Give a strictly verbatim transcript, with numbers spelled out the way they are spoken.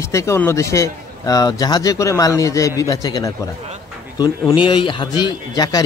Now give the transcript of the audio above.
থেকে অন্য দেশে জাহাজে করে মাল নিয়ে যায় বেচা কেনা করা। তো উনি ওই হাজি জাকারিয়া।